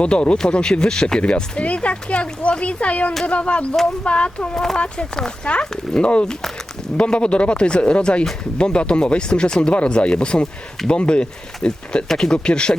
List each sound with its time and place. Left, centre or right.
0.0 s speech: left
4.5 s speech: centre
5.5 s speech: left
12.0 s speech: centre